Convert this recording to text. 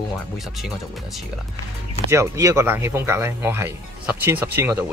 我係每10千我就換一次噶啦。然之後呢一個冷氣風隔呢，我係10千10千我就換。